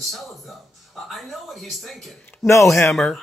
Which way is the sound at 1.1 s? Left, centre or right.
Centre.